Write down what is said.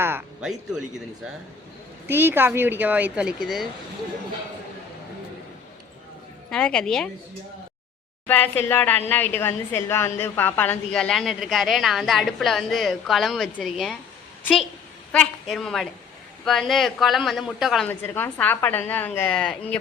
வயிற்று வலிக்குது நிசா. Tea coffee குடிக்கவா வயிற்று வலிக்குது? நல்லா இருக்காதியா? இப்போ செல்வாவோட அண்ணா வீட்டுக்கு வந்து செல்வா வந்து பாப்பாலாம் தூக்கி விளையாண்டுட்டு இருக்காரு. நான் வந்து அடுப்பில் வந்து குழம்பு வச்சுருக்கேன். சி இப்போ எருமை மாடு. இப்போ வந்து குழம்பு வந்து முட்டை குழம்பு வச்சுருக்கோம். சாப்பாடு வந்து அங்கே இங்கே.